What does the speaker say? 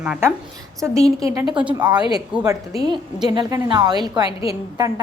అనమాట. సో దీనికి ఏంటంటే కొంచెం ఆయిల్ ఎక్కువ పడుతుంది. జనరల్గా నేను ఆయిల్ క్వాంటిటీ ఎంత అంటే.